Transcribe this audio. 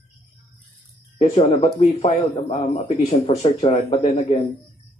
Yes, Your Honor, but we filed a petition for search warrant, but then again,